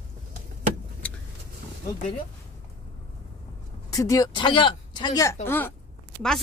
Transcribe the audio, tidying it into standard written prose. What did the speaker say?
너 내려? 드디어 자기야, 응.